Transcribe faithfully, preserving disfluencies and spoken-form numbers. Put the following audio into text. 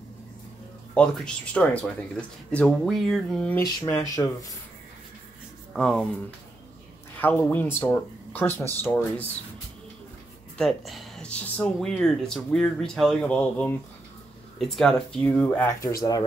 All the Creatures Were Stirring is what I think it is, is a weird mishmash of, um, Halloween store, Christmas stories that it's just so weird. It's a weird retelling of all of them. It's got a few actors that I